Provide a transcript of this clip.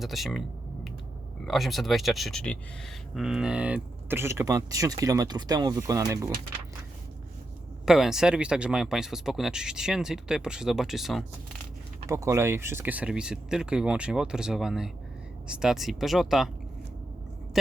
823, czyli troszeczkę ponad 1000 km temu wykonany był pełen serwis, także mają Państwo spokój na 30 tysięcy. I tutaj proszę zobaczyć, są po kolei wszystkie serwisy tylko i wyłącznie w autoryzowanej stacji Peugeota.